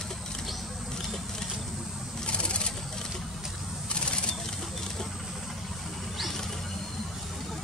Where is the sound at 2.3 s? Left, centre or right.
Left.